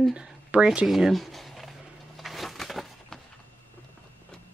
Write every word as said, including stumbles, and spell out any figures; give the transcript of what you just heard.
Branch again.